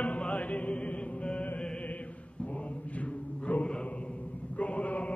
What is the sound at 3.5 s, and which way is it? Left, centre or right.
Chant, left.